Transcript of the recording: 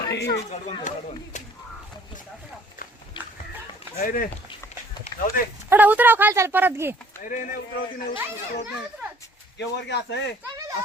नाही रे, जाऊ दे. थोडा उतराव खाल, चाल परत घे. नाही रे, नाही उतरवती, नाही उतरवत नाही. घे वर घे, असं आहे.